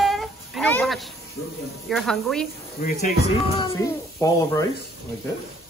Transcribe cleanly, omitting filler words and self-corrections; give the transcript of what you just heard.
I know, watch. You're hungry? We can take, see, ball of rice like this.